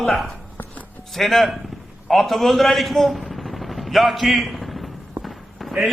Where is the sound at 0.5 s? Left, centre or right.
Left.